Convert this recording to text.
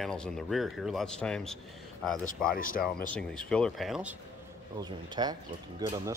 Panels in the rear here. Lots of times this body style missing these filler panels. Those are intact, looking good on this.